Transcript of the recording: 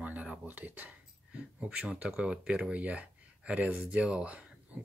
Нормально работает. В общем, вот такой вот первый я рез сделал.